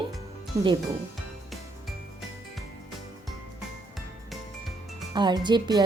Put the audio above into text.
দেব। আর যে পেঁয়াজ।